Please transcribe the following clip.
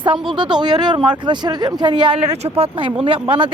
İstanbul'da da uyarıyorum arkadaşlara, diyorum ki hani yerlere çöp atmayın. Bunu bana.